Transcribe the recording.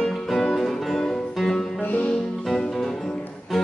(no speech)